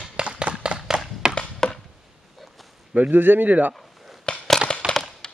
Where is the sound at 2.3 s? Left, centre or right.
Centre.